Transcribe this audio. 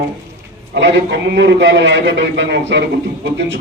అలాగే కొమ్మమూరు కాలువ ఆయకట్ట రైతాంగం ఒకసారి గుర్తించుకో.